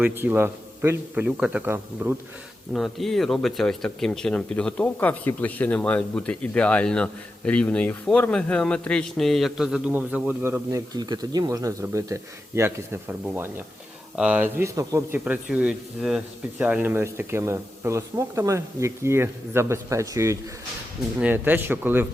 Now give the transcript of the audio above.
Летіла пиль, пилюка така, бруд. Ну, от, і робиться ось таким чином підготовка. Всі площини мають бути ідеально рівної форми геометричної, як то задумав завод-виробник, тільки тоді можна зробити якісне фарбування. Звісно, хлопці працюють з спеціальними ось такими пилосмоктами, які забезпечують те, що коли в